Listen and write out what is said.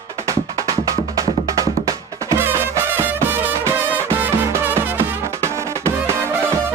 (no speech)